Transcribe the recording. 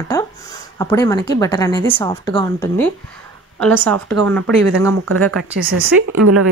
అప్పుడే మనకి బటర్ అనేది సాఫ్ట్గా ఉంటుంది. అలా సాఫ్ట్గా ఉన్నప్పుడు ఈ విధంగా ముక్కలుగా కట్ చేసేసి ఇందులో.